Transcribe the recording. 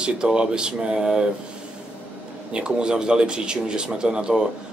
To, aby jsme někomu zavzdali příčinu, že jsme to na to.